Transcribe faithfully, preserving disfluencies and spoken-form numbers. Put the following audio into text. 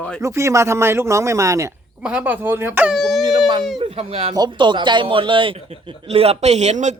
ลูกพี่มาทำไมลูกน้องไม่มาเนี่ย มาหาบ่าวโทนครับผมผมมีน้ำมันไปทำงาน ผมตกใจหมดเลย เหลือไปเห็นเมื่อ